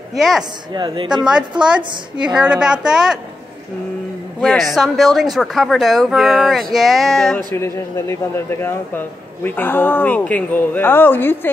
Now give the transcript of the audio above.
Yes. Yeah, the mud floods. You heard about that? Where some buildings were covered over. Yes. And yeah. The other civilizations that live under the ground, but we can go there. Oh, you think?